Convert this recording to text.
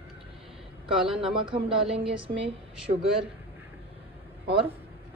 काला नमक हम डालेंगे इसमें, शुगर और।